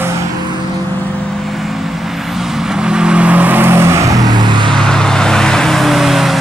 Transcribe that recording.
(no speech)